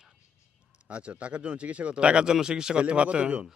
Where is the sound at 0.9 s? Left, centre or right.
Right.